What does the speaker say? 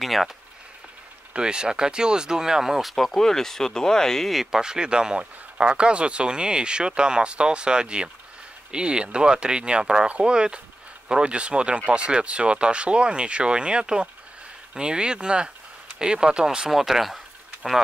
Ягнят. То есть окатилась двумя, мы успокоились, все, два, и пошли домой. А оказывается, у нее еще там остался один. И 2-3 дня проходит, вроде смотрим, послед все отошло, ничего нету, не видно. И потом смотрим, у нас.